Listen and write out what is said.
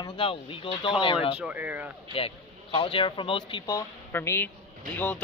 Now legal adult era. College or era. Yeah, college era for most people. For me, legal adult.